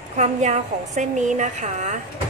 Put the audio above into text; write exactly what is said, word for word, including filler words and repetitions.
ความยาวของเส้นนี้นะคะ